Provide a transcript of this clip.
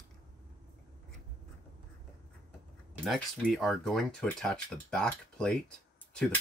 Next, we are going to attach the back plate to the